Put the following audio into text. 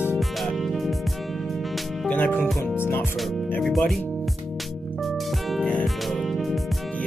That Goodnight Punpun is not for everybody. And yeah.